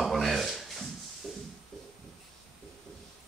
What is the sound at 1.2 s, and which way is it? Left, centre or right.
Music, centre.